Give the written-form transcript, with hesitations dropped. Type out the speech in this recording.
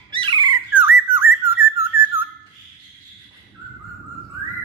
(no speech)